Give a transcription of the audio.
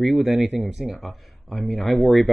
With anything I'm seeing. I mean, I worry about.